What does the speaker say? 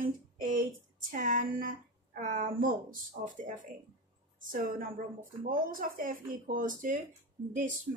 810 moles of the Fe. So number of the moles of the Fe equals to this.